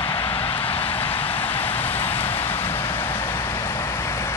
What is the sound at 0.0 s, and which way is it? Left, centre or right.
Vehicle, left.